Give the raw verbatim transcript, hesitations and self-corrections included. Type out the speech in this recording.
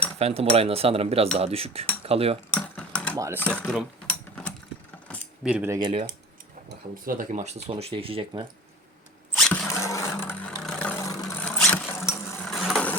Phantom Orion'dan sanırım biraz daha düşük kalıyor. Maalesef durum bir bire geliyor. Bakalım sıradaki maçta sonuç değişecek mi?